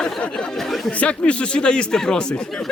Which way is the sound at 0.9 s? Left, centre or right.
Left.